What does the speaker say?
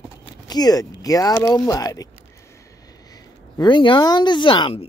Good God almighty. Bring on the zombies.